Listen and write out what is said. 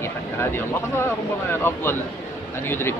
حتى هذه اللحظة. ربما الأفضل أن يدرك.